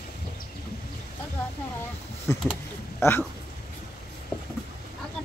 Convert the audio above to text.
Ớt rồi. Ớt.